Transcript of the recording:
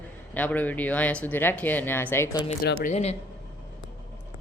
ને આપણો વિડીયો અહીંયા સુધી રાખીએ. અને આ સાયકલ મિત્રો આપણે છે ને.